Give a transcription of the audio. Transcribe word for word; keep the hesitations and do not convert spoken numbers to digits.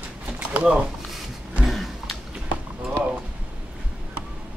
Hello. Hello.